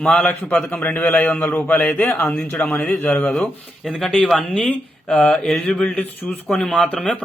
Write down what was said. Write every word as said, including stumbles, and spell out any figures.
మహాలక్ష్మి పథకం రెండు వేల ఐదు వందల రూపాయలు అయితే అందించడం అనేది జరగదు. ఎందుకంటే ఇవన్నీ ఎలిజిబిలిటీస్ చూసుకొని మాత్రమే.